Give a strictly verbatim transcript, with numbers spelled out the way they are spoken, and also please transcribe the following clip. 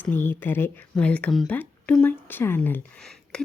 ಸ್ನೇಹಿತರೆ, welcome back to my channel.